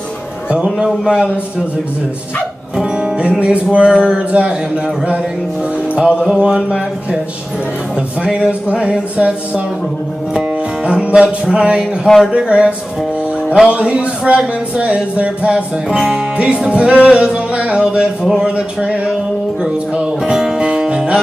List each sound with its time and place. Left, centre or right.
0.7 s speech: centre
1.2 s music: right
2.8 s music: centre
6.2 s music: centre
8.2 s music: right
10.9 s music: right